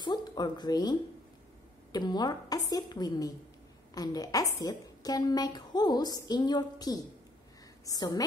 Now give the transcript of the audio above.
Food or drink, the more acid we make, and the acid can make holes in your teeth. So